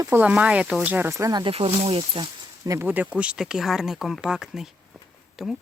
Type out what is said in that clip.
Поламає, то вже рослина деформується, не буде кущ такий гарний, компактний. Тому